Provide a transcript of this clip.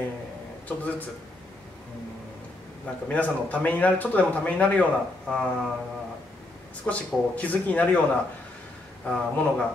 ちょっとずつ、なんか皆さんのためになる、ちょっとでもためになるような、少しこう気づきになるようなものが。